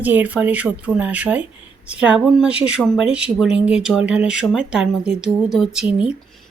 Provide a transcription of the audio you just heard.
যে এর ফলে শত্রু নাশ হয়। শ্রাবণ মাসের সোমবারে শিবলিঙ্গে জল ঢালার সময় তার মধ্যে দুধ ও চিনি।